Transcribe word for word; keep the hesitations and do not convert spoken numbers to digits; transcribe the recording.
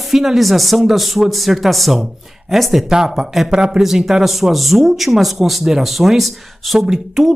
Finalização da sua dissertação. Esta etapa é para apresentar as suas últimas considerações sobre tudo.